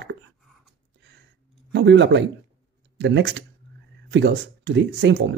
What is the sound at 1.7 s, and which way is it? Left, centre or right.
Speech, right.